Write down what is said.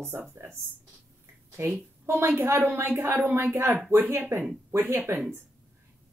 Of this. Okay. Oh my God, oh my God, oh my God. What happened? What happened?